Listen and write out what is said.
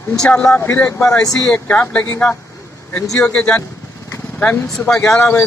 इंशाअल्लाह फिर एक बार ऐसी एक कैंप लगेगा NGO के जान टाइमिंग सुबह 11 बजे।